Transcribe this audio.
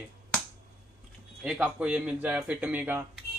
एक आपको ये मिल जाएगा फिटमी का।